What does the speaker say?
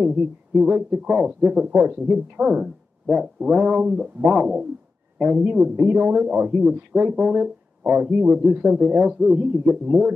He raked across different parts, and he'd turn that round bottle, and he would beat on it, or he would scrape on it, or he would do something else with it. He could get more.